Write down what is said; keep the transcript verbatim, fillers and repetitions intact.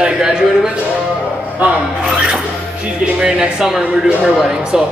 I graduated with. Um, she's getting married next summer and we're doing her wedding, so.